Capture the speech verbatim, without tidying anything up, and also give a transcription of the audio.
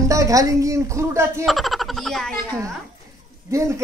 अंडा घालेंगी खुरुडा थे। या या। Then.